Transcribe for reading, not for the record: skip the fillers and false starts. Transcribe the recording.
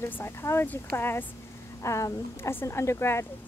Psychology class as an undergrad.